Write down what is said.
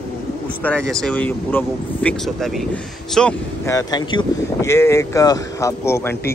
उस तरह जैसे वो पूरा वो फिक्स होता है wheel. So thank you. ये एक आपको एंटीक।